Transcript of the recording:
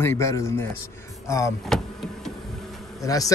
Any better than this. And I say